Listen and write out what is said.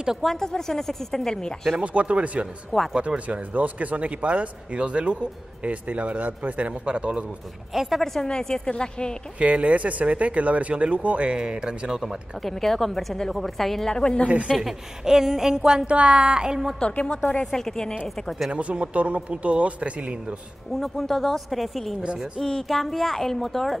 ¿Cuántas versiones existen del Mirage? Tenemos cuatro versiones. Cuatro. Cuatro versiones, dos que son equipadas y dos de lujo. Y la verdad, pues tenemos para todos los gustos, ¿no? Esta versión me decías que es la G, ¿qué? GLS CVT, que es la versión de lujo, transmisión automática. Ok, me quedo con versión de lujo porque está bien largo el nombre. Sí. En cuanto a el motor, ¿qué motor es el que tiene este coche? Tenemos un motor 1.2, tres cilindros. 1.2, tres cilindros. Así es. Y cambia el motor.